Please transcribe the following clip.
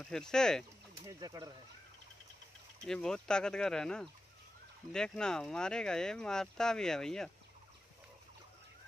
फिर से ये जकड़ रहा है। ये बहुत ताकतवर है ना, देखना मारेगा, ये मारता भी है भैया।